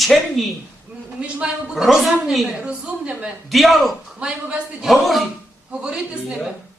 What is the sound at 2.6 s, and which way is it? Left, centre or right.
Speech, centre.